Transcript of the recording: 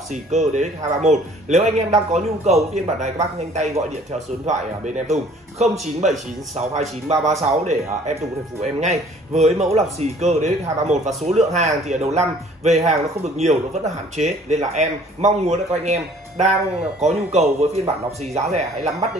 Xì cơ DX231. Nếu anh em đang có nhu cầu phiên bản này, các bác nhanh tay gọi điện theo số điện thoại ở bên em Tùng 0979629336 để em Tùng có thể phụ em ngay với mẫu lọc xì cơ DX231. Và số lượng hàng thì ở đầu năm về hàng nó không được nhiều, nó vẫn là hạn chế, nên là em mong muốn là các anh em đang có nhu cầu với phiên bản lọc xì giá rẻ hãy nắm bắt.